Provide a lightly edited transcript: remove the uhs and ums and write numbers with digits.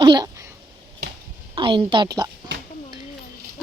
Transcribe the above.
ఇంత అట్లా.